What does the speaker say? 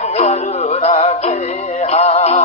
गरु राजै।